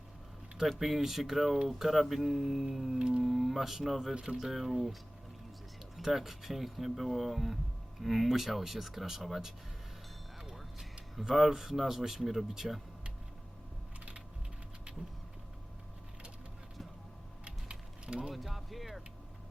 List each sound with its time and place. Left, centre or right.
0.7 s speech: centre
3.0 s speech: centre
4.1 s speech: centre
4.4 s speech: centre
6.0 s speech: centre
17.4 s a sound: centre
18.3 s speech: centre